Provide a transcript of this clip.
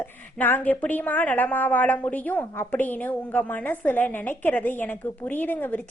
நாங்கள் எப்படிமா நலமா வாழ முடியும் அப்படின்னு உங்கள் மனசில் நினைக்கிறது எனக்கு புரியுதுங்க.